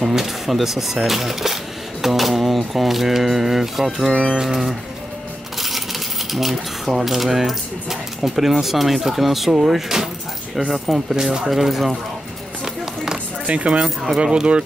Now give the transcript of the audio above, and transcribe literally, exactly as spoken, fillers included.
Sou muito fã dessa série, velho. Donkey Kong Country. Muito foda, velho. Comprei lançamento aqui, lançou hoje. Eu já comprei, ó, pega a visão. Thank you, man. Have a good work.